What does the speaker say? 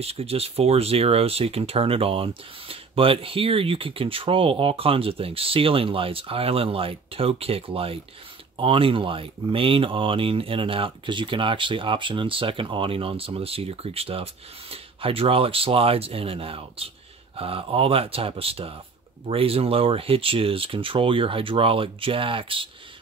Basically just 4-0 so you can turn it on. But here you can control all kinds of things. Ceiling lights, island light, toe kick light, awning light, main awning in and out, because you can actually option in second awning on some of the CedarCreek stuff. Hydraulic slides in and out, all that type of stuff. Raise and lower hitches, control your hydraulic jacks.